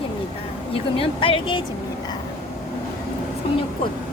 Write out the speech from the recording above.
입니다. 익으면 빨개집니다. 석류꽃.